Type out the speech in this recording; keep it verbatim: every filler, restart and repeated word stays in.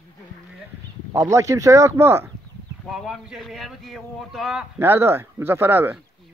Abla kimse yok mu? Babam bize ver mi diye orada. Nerede? Muzaffer abi.